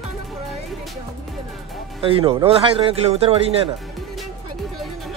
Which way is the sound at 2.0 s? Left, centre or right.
Centre.